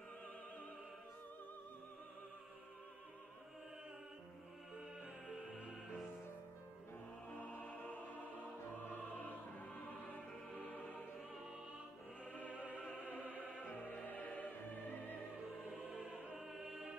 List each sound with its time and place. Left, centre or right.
7.6 s music: left
12.4 s opera: right
13.8 s music: left
16.3 s music: centre